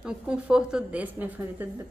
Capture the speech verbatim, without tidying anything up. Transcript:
Um conforto desse, minha família, tudo.